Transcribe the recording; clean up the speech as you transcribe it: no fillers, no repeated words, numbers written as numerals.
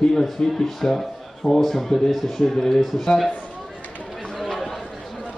Ivan Cvitić sa 8:56.96.